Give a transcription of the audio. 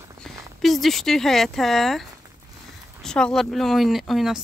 Biz düşdük həyətə. Uşaqlar belə oynasın.